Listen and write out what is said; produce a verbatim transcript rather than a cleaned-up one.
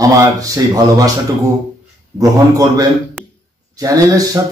আমার সেই ভালোবাসাটুকু গ্রহণ করবেন। চ্যানেলের সাথে।